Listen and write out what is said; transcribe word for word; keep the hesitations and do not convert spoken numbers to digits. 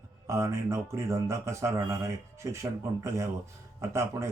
आणि नोकरी धंदा कसा राहणार आहे, शिक्षण कोणतं घ्यावं. आता आपण.